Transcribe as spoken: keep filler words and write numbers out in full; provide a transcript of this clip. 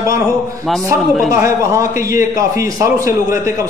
हो, सबको पता है वहाँ के ये काफ़ी सालों से लोग रहते। कम।